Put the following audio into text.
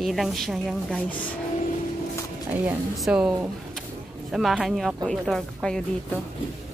Lang siya yan, guys. Ayan. So, samahan niyo ako, i-tour ko kayo dito.